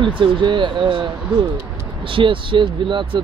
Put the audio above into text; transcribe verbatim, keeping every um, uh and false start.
Улице уже э, ну, шесть, шесть, двенадцать.